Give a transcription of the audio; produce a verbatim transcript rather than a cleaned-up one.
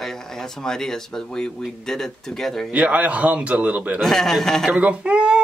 I, I had some ideas, but we, we did it together here. Yeah, I hummed a little bit. Can we go?